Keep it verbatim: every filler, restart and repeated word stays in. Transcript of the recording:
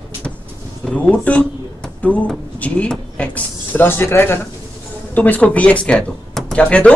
Root two g x. Velocity रहेगा ना, तुम इसको we x कह दो, क्या कह दो?